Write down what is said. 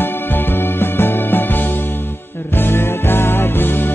Röda.